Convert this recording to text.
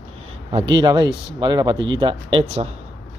Aquí la veis, ¿vale? La patillita esta.